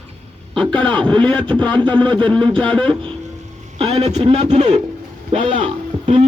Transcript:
అక్కడ హులియత్ ప్రాంతంలో జన్మించాడు. ఆయన చిన్నప్పుడు వాళ్ళ పిన్ని.